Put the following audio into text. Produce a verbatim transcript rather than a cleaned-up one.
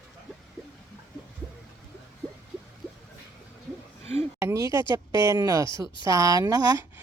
อันนี้ก็จะเป็นเอ่อสุสานนะคะ